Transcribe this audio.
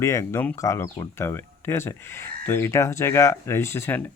একদম কালো করতে হবে, ঠিক আছে? তো এটা হচ্ছে গা রেজিস্ট্রেশন।